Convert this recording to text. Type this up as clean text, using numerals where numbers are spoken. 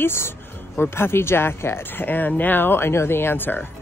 Or puffy jacket? And now I know the answer.